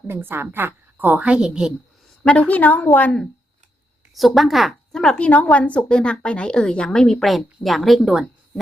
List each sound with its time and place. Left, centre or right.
0.1 s a woman's voice: right
1.3 s a woman's voice: centre
2.2 s a woman's voice: centre
4.4 s speech: centre
4.9 s speech: centre